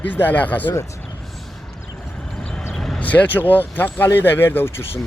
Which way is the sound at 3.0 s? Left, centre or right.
Centre.